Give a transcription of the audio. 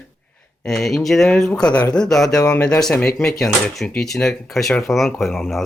İncelememiz bu kadardı. Daha devam edersem ekmek yanacak çünkü içine kaşar falan koymam lazım.